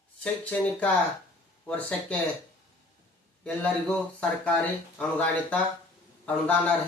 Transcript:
ಶೈಕ್ಷಣಿಕ ವರ್ಷಕ್ಕೆ ಎಲ್ಲರಿಗೂ ಸರ್ಕಾರಿ, ಅನುದಾನಿತ, ಅನುದಾನ.